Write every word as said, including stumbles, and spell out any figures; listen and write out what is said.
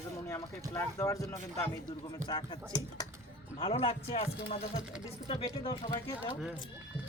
উনি আমাকে ফ্ল্যাগ দেওয়ার জন্য কিন্তু আমি দুর্গমে চা খাচ্ছি, ভালো লাগছে আজকে ওনাদের সাথে। বিস্কুটটা বেটে দাও, সবাইকে দাও।